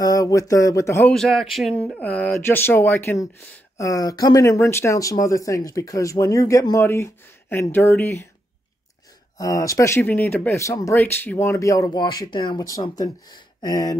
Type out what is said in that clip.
with the hose action, just so I can come in and rinse down some other things, because when you get muddy and dirty, especially if you need to, if something breaks, you want to be able to wash it down with something. And